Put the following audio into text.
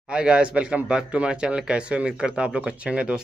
Hi guys, welcome back to my channel. कैसे उम्मीद करता हूँ आप लोग अच्छे होंगे। दोस्तों।